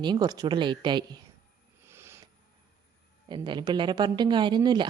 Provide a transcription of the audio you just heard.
ഇനിയും കുറച്ചുകൂടെ ലേറ്റായി. എന്തായാലും പിള്ളേരെ പറഞ്ഞിട്ടും കാര്യമൊന്നുമില്ല.